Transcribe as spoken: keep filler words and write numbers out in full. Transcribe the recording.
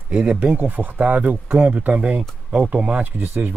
Ele é bem confortável, o câmbio também automático de seis.